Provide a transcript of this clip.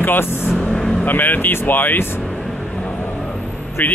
Because amenities wise, pretty